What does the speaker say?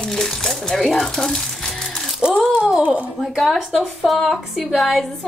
Get this open. There we go. Oh my gosh, the fox, you guys. This